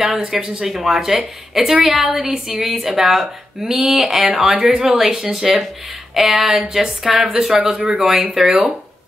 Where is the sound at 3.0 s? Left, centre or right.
Centre.